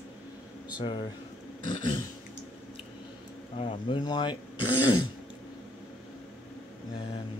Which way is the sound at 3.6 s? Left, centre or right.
Left.